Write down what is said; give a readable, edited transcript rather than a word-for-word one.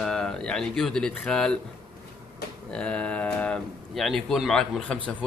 يعني جهد الإدخال يعني يكون معك من 5 فولت.